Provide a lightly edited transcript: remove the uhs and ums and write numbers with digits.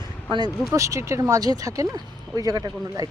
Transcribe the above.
মানে দুটো স্ট্রিটের মাঝে থাকে না, ওই জায়গাটা কোনো লাইট।